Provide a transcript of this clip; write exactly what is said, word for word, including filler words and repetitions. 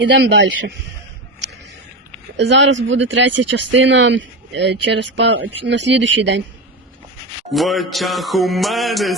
Ідемо далі. Зараз буде третя частина е, через пару на слідущий день. В очах у мене.